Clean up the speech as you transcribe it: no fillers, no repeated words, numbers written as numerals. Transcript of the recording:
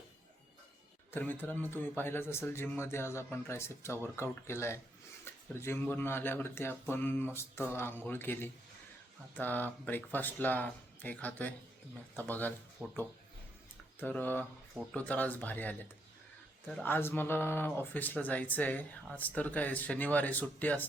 तर मित्रांनो, तुम्ही पाहिलंच असेल, जिममध्ये आज आपण ट्रायसेपचा वर्कआउट केला आहे. तर जिमवरून आल्यावरती आपण मस्त आंघोळ केली. आता ब्रेकफास्टला हे खातोय. तुम्ही आत्ता बघाल फोटो. तर फोटो तर आज भारी आलेत. तर आज मला ऑफिसला जायचं आहे. आज तर काय शनिवार आहे, सुट्टी असते.